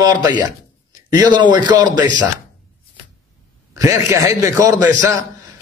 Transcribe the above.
Ordaya, iyaduna way ka ordaysaa, reerkii ahayd bay ka ordaysaa.